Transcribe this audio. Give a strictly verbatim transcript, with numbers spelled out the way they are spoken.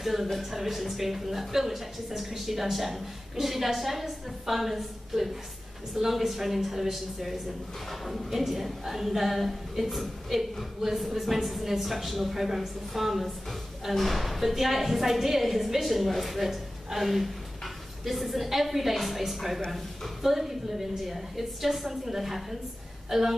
Still of the television screen from that film, which actually says Krishi Darshan. Krishi Darshan is the farmer's glimpse. It's the longest running television series in, in India, and uh, it's, it was, it was meant as an instructional program for farmers. Um, but the, his idea, his vision was that um, this is an everyday space program for the people of India. It's just something that happens along.